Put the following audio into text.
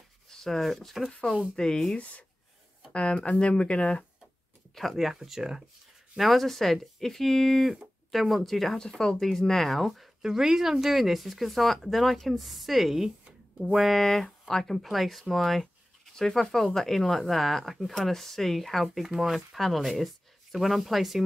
So I'm just going to fold these, and then we're going to cut the aperture. Now, as I said, if you don't want to, you don't have to fold these now. The reason I'm doing this is because then I can see where I can place my, so if I fold that in like that, I can kind of see how big my panel is. So when I'm placing